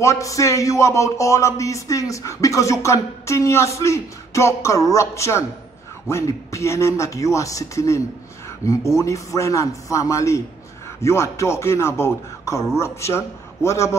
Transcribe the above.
What say you about all of these things? Because you continuously talk corruption when the PNM that you are sitting in, only friend and family, you are talking about corruption. What about